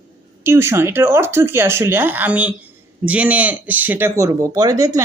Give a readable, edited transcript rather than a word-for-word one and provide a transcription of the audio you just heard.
Tuition, এটার অর্থ কি আসলে আমি জেনে সেটা করব। পরে দেখলাম।